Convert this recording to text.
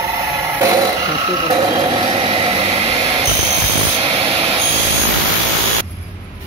1,5.